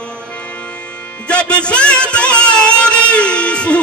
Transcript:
जब से।